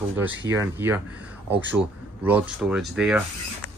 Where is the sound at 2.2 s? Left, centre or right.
Centre.